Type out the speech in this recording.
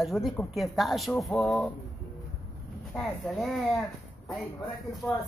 اوريكم كيف، تعالوا شوفوا. يا سلام، هاي كرة الباسكت.